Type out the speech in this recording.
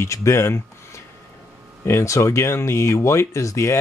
Each bin. And so again, the white is the